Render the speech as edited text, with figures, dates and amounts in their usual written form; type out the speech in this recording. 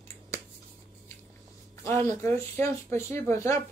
Ладно, короче, всем спасибо за